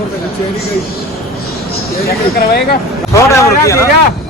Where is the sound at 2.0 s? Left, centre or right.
Left.